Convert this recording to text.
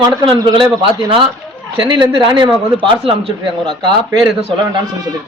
வணக்கம் நண்பர்களே. இப்போ பார்த்தீங்கன்னா சென்னையிலேருந்து ராணியம்மாவுக்கு வந்து பார்சல் அனுப்பிச்சுட்ருக்காங்க ஒரு அக்கா. பேர் எதுவும் சொல்ல வேண்டாம்னு சொல்லியிருக்காங்க.